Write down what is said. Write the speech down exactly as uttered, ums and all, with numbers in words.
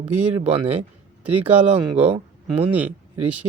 গভীর বনে ত্রিকালজ্ঞ মুনি ঋষি।